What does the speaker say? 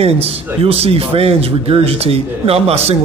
You'll see fans regurgitate. You know, I'm not singling.